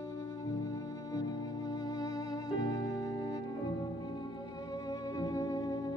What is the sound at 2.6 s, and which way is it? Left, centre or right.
Music, centre.